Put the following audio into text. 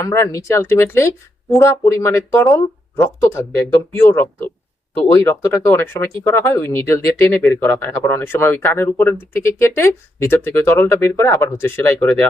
চামড়ার নিচে আলটিমেটলি পুরা পরিমাণে তরল রক্ত থাকবে, একদম পিওর রক্ত। তো ওই রক্তটাকে অনেক সময় কি করা হয়, ওই নিডল দিয়ে টেনে বের করা হয়। আবার অনেক সময় ওই কানের উপরের দিক থেকে কেটে ভিতর থেকে ওই তরলটা বের করে আবার হচ্ছে সেলাই করে দেওয়া।